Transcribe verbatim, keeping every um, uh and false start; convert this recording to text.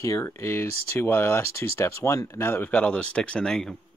Here is to, well, our last two steps. One, now that we've got all those sticks in there, you can